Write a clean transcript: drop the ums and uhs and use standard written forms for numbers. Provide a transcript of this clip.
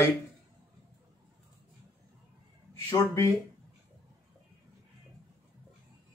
Should be.